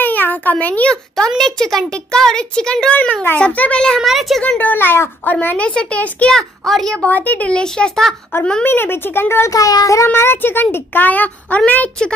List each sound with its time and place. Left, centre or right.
0.0 s a sound: left
1.4 s a child's voice: centre
2.9 s a child's voice: left
4.0 s a child's voice: centre
4.4 s a child's voice: centre
4.6 s a child's voice: left
5.2 s a child's voice: left
6.3 s a child's voice: centre
7.0 s a child's voice: left; by 8.1 s centre
8.6 s a child's voice: left
9.5 s child singing: left
10.0 s a child's voice: left